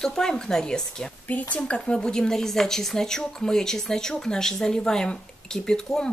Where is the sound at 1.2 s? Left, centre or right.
Left.